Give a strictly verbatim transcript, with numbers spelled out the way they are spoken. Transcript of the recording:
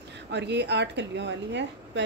और ये आठ कलियों वाली है।